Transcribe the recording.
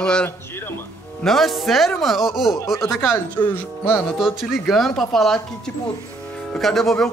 Era. Mentira, mano. Não, é sério, mano. Ô, TK, mano, eu tô te ligando pra falar que, tipo, eu quero devolver o